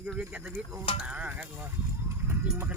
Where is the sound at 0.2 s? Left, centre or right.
Centre.